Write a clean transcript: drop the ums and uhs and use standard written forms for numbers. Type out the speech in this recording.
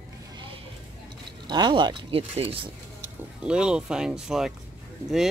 I like to get these little things like this.